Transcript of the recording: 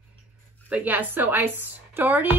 But yeah, so I started